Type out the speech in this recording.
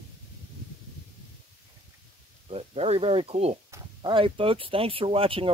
But very, very cool. All right, folks, thanks for watching.